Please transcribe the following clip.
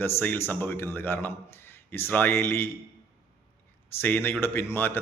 ഗസയിൽ സംഭവിക്കുന്നത്. കാരണം ഇസ്രായേലി സേനയുടെ പിന്മാറ്റ.